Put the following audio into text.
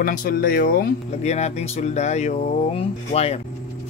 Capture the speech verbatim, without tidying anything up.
Unang solda yung, lagyan natin solda yung wire.